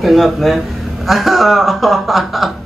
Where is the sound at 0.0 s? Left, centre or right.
Centre.